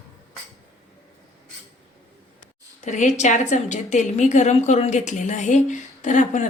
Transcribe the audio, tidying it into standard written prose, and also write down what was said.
तर हे 4 चमचे तेल मी गरम करून घेतलेलं आहे. तर आपण